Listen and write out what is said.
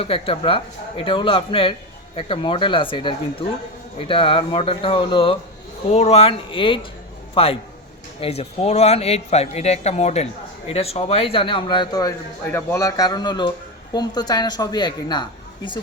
একটা ব্রা, এটা হলো আপনার একটা মডেল আছে এটার, কিন্তু এটার মডেলটা হলো 4185। এই যে 4185, এটা একটা মডেল, এটা সবাই জানে। আমরা তো এটা বলার কারণ হলো কম তো চায় না, সবই একই না, কিছু।